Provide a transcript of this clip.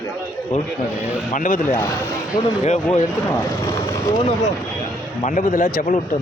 பொருட்கள் மண்டபத்துலையா? ஏ ஓ, எடுத்துக்கணும். மண்டபத்தில் செப்பல் விட்டு.